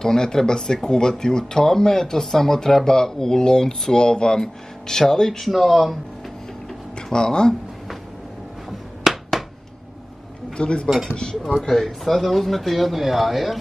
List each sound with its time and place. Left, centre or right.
0.0 s speech: left
5.4 s speech: centre
7.0 s speech: left
8.6 s finger snapping: centre
10.6 s speech: left
11.6 s speech: centre